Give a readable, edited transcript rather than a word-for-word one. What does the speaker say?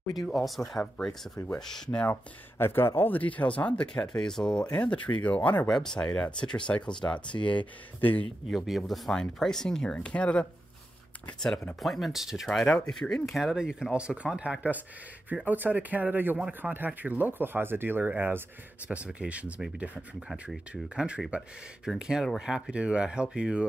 We do also have brakes if we wish. Now, I've got all the details on the Kettwiesel and the Triggo on our website at citruscycles.ca. There you'll be able to find pricing here in Canada. You can set up an appointment to try it out. If you're in Canada, you can also contact us. If you're outside of Canada, you'll want to contact your local Hase dealer, as specifications may be different from country to country. But if you're in Canada, we're happy to help you